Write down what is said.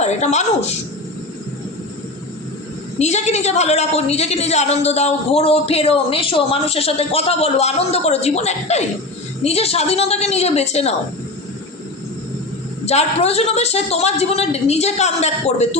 এটা মানুষ। নিজেকে নিজে ভালো রাখো, নিজেকে নিজে আনন্দ দাও, ঘোরো ফেরো, মেশো, মানুষের সাথে কথা বলো, আনন্দ করো। জীবন একটাই, নিজের স্বাধীনতাকে নিজে বেছে নাও। যার প্রয়োজন হবে সে তোমার জীবনে নিজে কাম ব্যাক করবে।